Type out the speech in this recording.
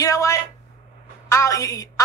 You know what?